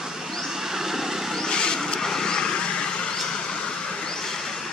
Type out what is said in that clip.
(no speech)